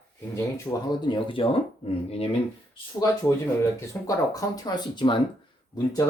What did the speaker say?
굉장히 좋아하거든요. 그죠? 왜냐면 수가 주어지면 이렇게 손가락으로 counting할 수 있지만 문자가